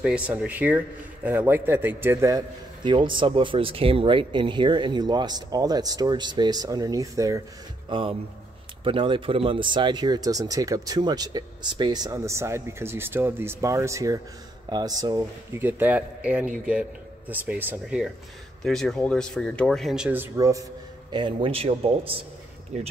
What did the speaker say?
Space under here, and I like that they did that. The old subwoofers came right in here and you lost all that storage space underneath there. But now they put them on the side here. It doesn't take up too much space on the side because you still have these bars here. So you get that and you get the space under here. There's your holders for your door hinges, roof, and windshield bolts. Your